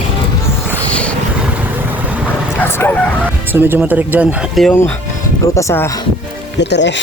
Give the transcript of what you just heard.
Let's go. So medyo matarik dyan. Ito yung ruta sa letter F.